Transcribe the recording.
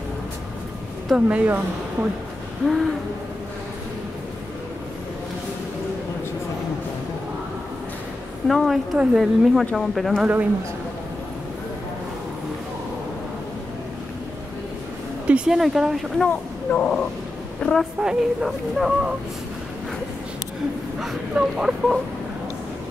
Esto es medio... Uy. No, esto es del mismo chabón, pero no lo vimos. Tiziano y Caravaggio. No, no. Rafaelo, no. No, por favor.